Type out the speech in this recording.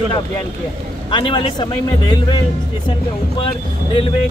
अभियान किया। आने वाले समय में रेलवे स्टेशन के ऊपर रेलवे।